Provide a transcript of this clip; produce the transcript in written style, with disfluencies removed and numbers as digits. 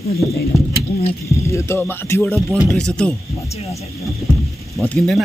यो त माथिबाट बन्द रहेछ त हौ। भत्किँदैन।